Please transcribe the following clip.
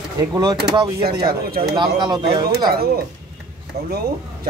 এগুলো হচ্ছে সব ইয়েতে যাবে, ওই লাল কালোতে যাবে, বুঝলা? বাবলু।